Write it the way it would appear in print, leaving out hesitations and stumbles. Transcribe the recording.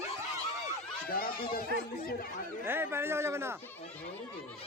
যারা 2:40-এর আগে এই বাইরে যাওয়া যাবে না।